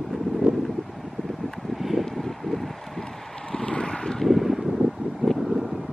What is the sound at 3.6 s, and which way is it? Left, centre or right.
Vehicle, left.